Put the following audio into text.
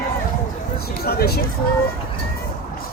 14대 10.